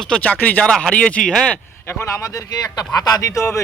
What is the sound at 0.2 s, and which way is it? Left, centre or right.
A man's voice, left.